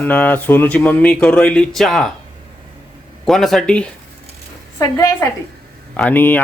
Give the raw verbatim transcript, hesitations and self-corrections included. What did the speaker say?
अन सोनूची mummy करू राहिली चहा. कोणासाठी? सगळ्यासाठी. आणि.